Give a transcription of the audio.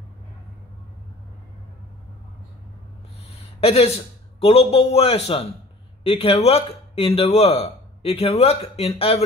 It is global version. It can work in the world. It can work in every.